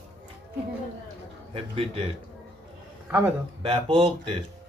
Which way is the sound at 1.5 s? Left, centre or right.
Right.